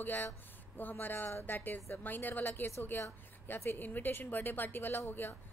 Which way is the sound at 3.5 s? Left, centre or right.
Left.